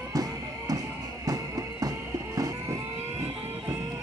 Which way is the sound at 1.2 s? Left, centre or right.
Right.